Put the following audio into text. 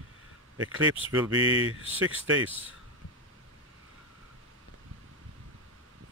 Eclipse will be 6 days.